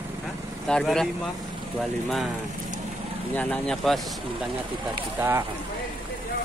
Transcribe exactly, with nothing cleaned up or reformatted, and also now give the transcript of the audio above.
Hah? Tawar pira? dua puluh lima. Ini anaknya, Bos, mintanya tiga juta.